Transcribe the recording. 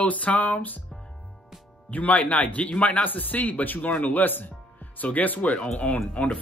Those times, you might not succeed, but you learn a lesson. So guess what? On the